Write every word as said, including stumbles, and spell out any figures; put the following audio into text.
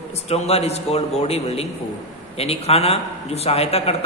stronger is called body building food. यानी खाना जो सहायता करता।